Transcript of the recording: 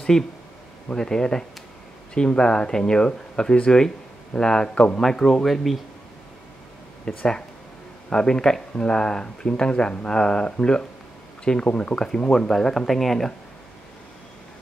SIM, có thể thấy ở đây, SIM và thẻ nhớ. Ở phía dưới là cổng micro USB để sạc. Ở bên cạnh là phím tăng giảm âm lượng, trên cùng này có cả phím nguồn và jack cắm tai nghe nữa.